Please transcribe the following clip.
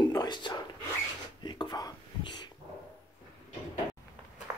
Innoissaan. Eikö vaan?